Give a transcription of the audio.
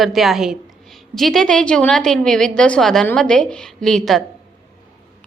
आहेत, जिथे ते जीवनातील विविध स्वादांमध्ये लिहितात.